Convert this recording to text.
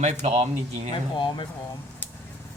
ไม่พร้อมจริงๆนะ ไม่พร้อมไม่พร้อม